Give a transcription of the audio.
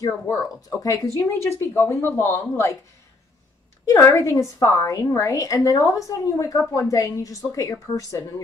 Your world, okay? Because you may just be going along like, you know, everything is fine, right? And then all of a sudden you wake up one day and you just look at your person and